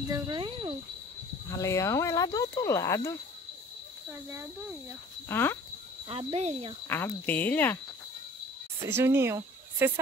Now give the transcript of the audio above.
Do leão. A leão é lá do outro lado. Cadê a abelha? Hã? A abelha. A abelha? Juninho, você sabe.